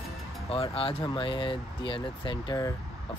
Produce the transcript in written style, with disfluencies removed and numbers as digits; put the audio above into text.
और आज हम आए हैं दियानत सेंटर।